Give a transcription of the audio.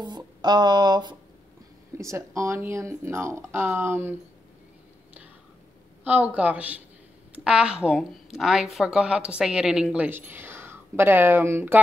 Of, is it onion? No. Oh gosh, ajo. I forgot how to say it in English. But